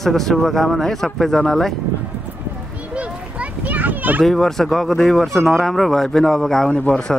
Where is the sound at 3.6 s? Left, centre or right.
Right.